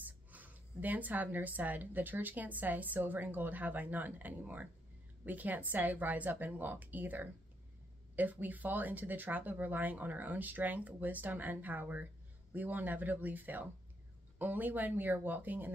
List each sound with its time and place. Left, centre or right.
0.0 s speech: right